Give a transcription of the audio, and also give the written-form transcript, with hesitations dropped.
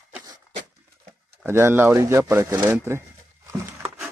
Allá en la orilla para que le entre.